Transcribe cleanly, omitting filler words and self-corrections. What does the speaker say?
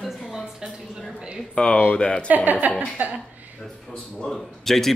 Post Malone's tattoos on her face. Oh, that's wonderful. That's Post Malone. JT.